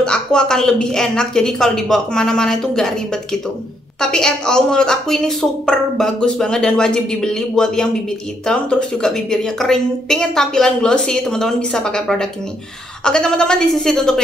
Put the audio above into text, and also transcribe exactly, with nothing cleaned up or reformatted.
Aku akan lebih enak, jadi kalau dibawa kemana-mana itu nggak ribet gitu. Tapi at all menurut aku ini super bagus banget dan wajib dibeli buat yang bibir hitam, terus juga bibirnya kering, pengen tampilan glossy, teman-teman bisa pakai produk ini. Oke teman-teman, this is it untuk.